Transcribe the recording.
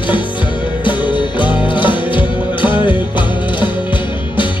Saro.